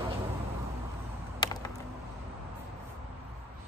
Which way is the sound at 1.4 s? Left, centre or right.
Centre.